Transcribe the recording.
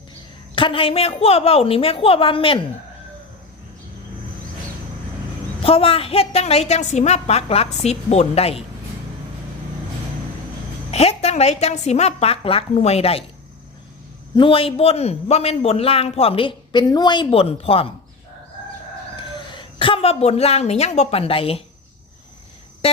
คันให้แม่ครัวเว้านี่แม่ครัวว่าแม่น เพราะว่าเฮ็ดจังไดจังสิมาปักหลัก 10 บนได้ เฮ็ดจังไดจังสิมาปักหลักหน่วยได้ หน่วยบน บ่แม่นบนล่างพร้อมเด้ เป็นหน่วยบนพร้อม คำว่าบนล่างนี่ยังบ่ปานใด